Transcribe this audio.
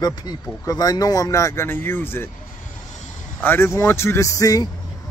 The people, because I know I'm not going to use it. I just want you to see.